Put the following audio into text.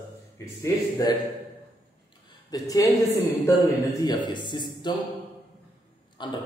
It states that the changes in internal energy of a system under